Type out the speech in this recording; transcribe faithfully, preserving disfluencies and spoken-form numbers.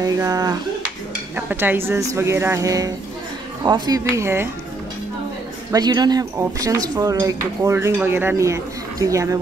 जाएगा, एपेटाइजर्स वगैरह है, कॉफ़ी भी है, but you don't have options for like cold drink वगैरह नहीं है क्योंकि यहाँ पे।